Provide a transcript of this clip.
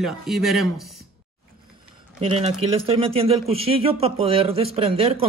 Y veremos. Miren, aquí le estoy metiendo el cuchillo para poder desprender con